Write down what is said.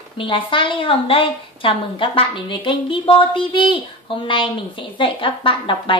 Mình là Sally Hồng đây. Chào mừng các bạn đến với kênh Bibo TV. Hôm nay mình sẽ dạy các bạn đọc bài.